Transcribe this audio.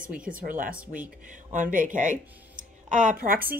Week is her last week on vacay. Proxy.